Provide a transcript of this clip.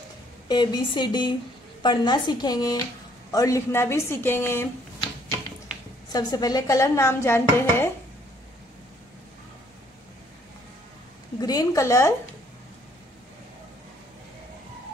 ABCD पढ़ना सीखेंगे और लिखना भी सीखेंगे। सबसे पहले कलर नाम जानते हैं। Green colour.